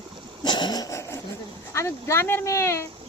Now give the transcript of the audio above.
আমি গ্রামের মেয়ে।